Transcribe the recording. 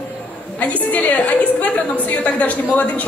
Они сидели, они с Кветроном, с ее тогдашним молодым